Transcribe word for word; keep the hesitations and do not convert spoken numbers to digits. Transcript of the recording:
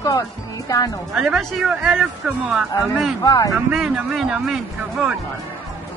מאיתנו. הלוואי שיהיו אלף כמוה. אמן, אמן, אמן, אמן, כבוד.